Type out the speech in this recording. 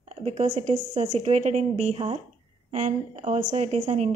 Because it is situated in Bihar and also it is an